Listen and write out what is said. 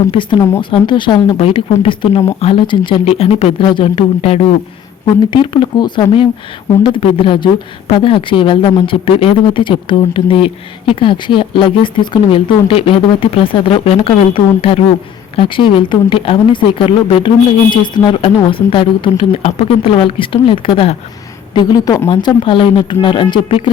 పంపిస్తున్నామో, సంతోషాలను బయటకు పంపిస్తున్నామో ఆలోచించండి అని పెద్దరాజు అంటూ ఉంటాడు. కొన్ని తీర్పులకు సమయం ఉండదు పెద్దరాజు, పద అక్షయ్ వెళ్దామని చెప్పి వేదవతి చెప్తూ ఉంటుంది. ఇక అక్షయ లగేజ్ తీసుకుని వెళ్తూ ఉంటే వేదవతి ప్రసాదరావు వెనక వెళ్తూ ఉంటారు. అక్షయ్ వెళ్తూ ఉంటే అవని శేఖర్లు బెడ్రూమ్లో ఏం చేస్తున్నారు అని వసంత అడుగుతుంటుంది. అప్పగింతలు వాళ్ళకి ఇష్టం లేదు కదా, దిగులుతో మంచం పాలైనట్టున్నారు అని చెప్పి.